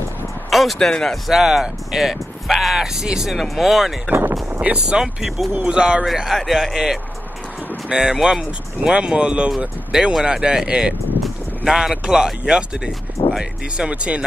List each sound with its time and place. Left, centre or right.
0.5 s speech: centre
4.6 s speech: centre
6.0 s speech: centre